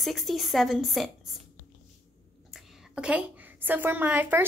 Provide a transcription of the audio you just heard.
67 cents. Okay, so for my first